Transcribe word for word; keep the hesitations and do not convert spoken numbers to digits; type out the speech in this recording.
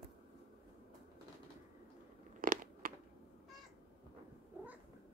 (no speech)